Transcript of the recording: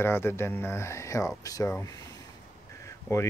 rather than help. So, or